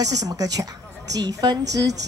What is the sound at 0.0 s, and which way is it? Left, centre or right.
A child's voice, right.